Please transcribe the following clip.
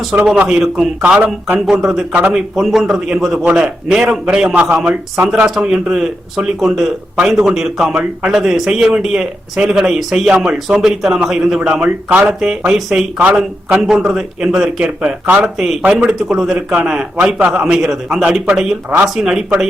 சுலபமாக இருக்கும். காலம் கண் போன்றது, கடமை பொன் போன்றது என்பது போல நேரம் விரயமாகாமல் சந்திராஷ்டமம் என்று சொல்லிக்கொண்டு பயந்து கொண்டிருக்காமல் அல்லது செய்ய வேண்டிய செயல்களை செய்யாமல் சோம்பேறித்தனமாக இருந்து விடாமல் காலத்தை பயிர் செய், காலம் கண் போன்றது என்பதற்கேற்ப காலத்தை பயன்படுத்திக் கொள்வதற்கான வாய்ப்பாக அமைகிறது. அந்த அடிப்படையில் ராசியின் அடிப்படையில்.